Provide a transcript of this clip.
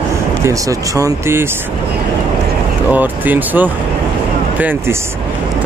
334 और 335।